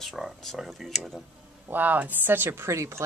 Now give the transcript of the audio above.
Restaurant. So I hope you enjoy them. Wow, it's such a pretty place.